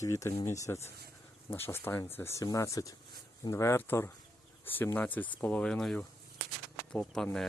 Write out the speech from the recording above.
Квітень місяць, наша станція 17 інвертор, 17,5 по панелі.